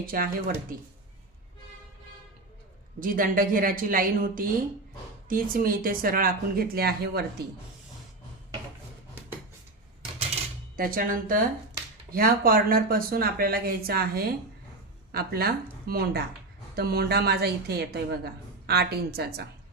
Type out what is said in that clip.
आहे वरती. जी दंडघेराची लाईन होती तीच मी इथे सरळ आखून घेतली आहे वरती. त्याच्यानंतर ह्या कॉर्नरपासून आपल्याला घ्यायचा आहे आपला मोंढा. तर मोंढा माझा इथे येतोय बघा 8 इंचाचा.